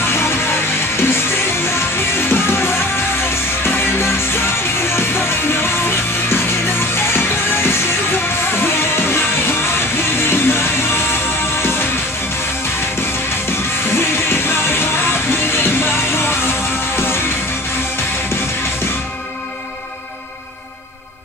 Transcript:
Heart, still longing for us. I am not strong enough, I know. I cannot ever let you go. Within my heart, within my heart, within my heart, within my heart.